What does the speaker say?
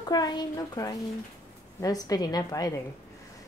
Crying, no crying. No spitting up either.